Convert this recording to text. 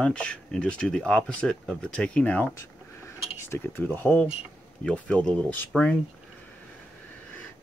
Punch and just do the opposite of the taking out. Stick it through the hole. You'll feel the little spring.